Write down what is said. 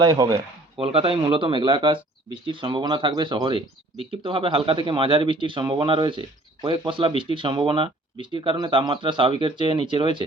হবে। কলকাতায় মূলত মেঘলা আকাশ, বৃষ্টির সম্ভাবনা থাকবে শহরে। বিক্ষিপ্তভাবে হালকা থেকে মাঝারি বৃষ্টির সম্ভাবনা রয়েছে। কয়েক পশলা বৃষ্টির সম্ভাবনা। বৃষ্টির কারণে তাপমাত্রা স্বাভাবিকের চেয়ে নিচে রয়েছে।